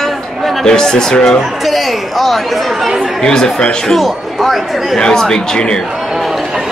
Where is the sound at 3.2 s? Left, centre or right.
Centre.